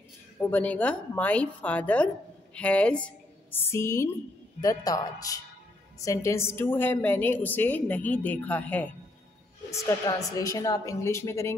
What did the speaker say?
वो बनेगा my father has seen the Taj. Sentence 2 है मैंने उसे नहीं देखा है। इसका ट्रांसलेशन आप इंग्लिश में करेंगे।